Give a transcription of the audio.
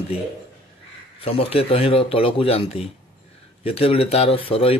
ସମସ୍ତେ ତହିଁର ତଳକୁ ଯାଆନ୍ତି। ଯେତେବେଳେ ତାର ସରଇ।